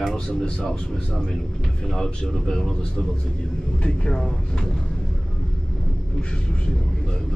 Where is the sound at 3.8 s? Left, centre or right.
Left.